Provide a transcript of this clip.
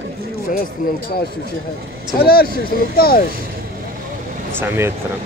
18 وشي حاجة. علاش 18؟ 900 درهم.